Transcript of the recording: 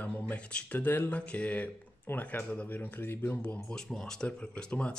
Abbiamo Mech Cittadella, che è una carta davvero incredibile, un buon boss monster per questo mazzo.